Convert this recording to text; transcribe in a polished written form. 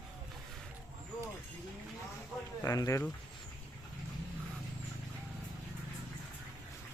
Pandal.